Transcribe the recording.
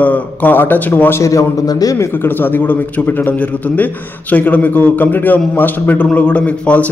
Attached wash area ఉంటుందండి. మీకు ఇక్కడ అది కూడా మీకు చూపెట్టడం జరుగుతుంది. సో ఇక్కడ మీకు కంప్లీట్గా మాస్టర్ బెడ్రూమ్లో కూడా మీకు ఫాల్.